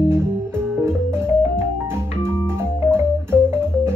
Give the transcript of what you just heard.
(no speech)